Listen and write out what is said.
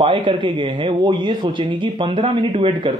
Bye करके गए हैं वो ये सोचेंगे कि 15 मिनट वेट करते।